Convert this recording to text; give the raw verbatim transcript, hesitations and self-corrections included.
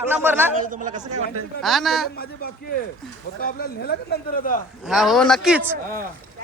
Number ना. तुम्हाला कसं काय वाटतं? हा ना. माझे बाकी आहे, फक्त आपल्याला नेला का नंतर आता? हा हो, नक्कीच. हा.